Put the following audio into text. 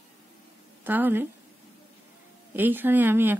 তাহলে এইখানে আমি।